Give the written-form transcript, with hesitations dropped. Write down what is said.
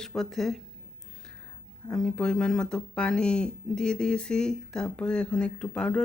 পথে আমি পরিমাণ মতো পানি দিয়ে দিয়েছি। তারপরে এখন একটু পাউডার।